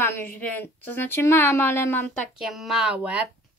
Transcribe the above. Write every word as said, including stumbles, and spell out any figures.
Mam już, więc, to znaczy mam, ale mam takie małe.